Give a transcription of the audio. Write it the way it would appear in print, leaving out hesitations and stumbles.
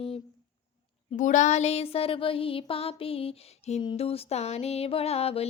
बुडाले सर्व ही पापी हिंदुस्थाने बळावले.